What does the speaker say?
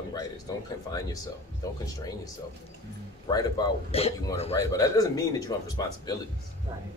Writers, don't confine yourself. Don't constrain yourself. Write about what you want to write about. That doesn't mean that you don't have responsibilities. Right.